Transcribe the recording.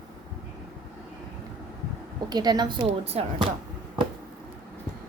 Okay, ten of swords ആണ് കേട്ടോ.